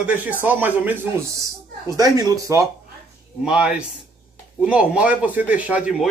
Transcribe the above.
Eu deixei só mais ou menos uns 10 minutos só. Mas o normal é você deixar de molho.